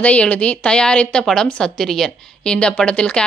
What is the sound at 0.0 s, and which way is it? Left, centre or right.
A woman's voice, left.